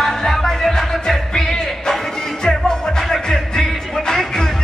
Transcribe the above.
แล้วไม่ได้แล้วก็7 ปีบอกให้ดีเจว่าวันนี้ละเจ็ดดีวันนี้คืน